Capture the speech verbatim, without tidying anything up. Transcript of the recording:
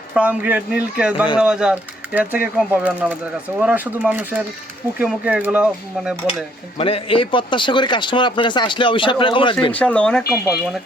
Farm gate, Nilkhet, Bangla বাজার, এর থেকে কম পাবেন না আমাদের কাছে। ওরা শুধু মানুষের মুখে মুখে এগুলো মানে বলে, কিন্তু মানে এই প্রত্যাশা করে কাস্টমার আপনার কাছে আসলে অবশ্যই আপনারা কম রাখবেন। অবশ্যই ইনশাল্লাহ অনেক কম পাবে, অনেক।